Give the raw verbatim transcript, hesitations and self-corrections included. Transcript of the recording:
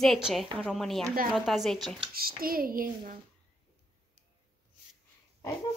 zece în România, Da. Nota zece. Știe ei, mă.